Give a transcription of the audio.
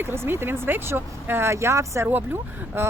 Розумієте, він звик, що я все роблю.